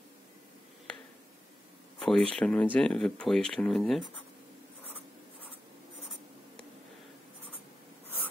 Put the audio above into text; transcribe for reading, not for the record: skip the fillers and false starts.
פה יש לנו את זה, ופה יש לנו את זה.